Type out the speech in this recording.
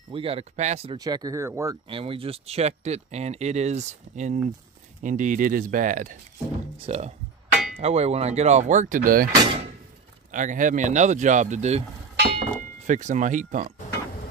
We got a capacitor checker here at work, and we just checked it, and it is indeed, it is bad. So that way when I get off work today, I can have me another job to do, fixing my heat pump.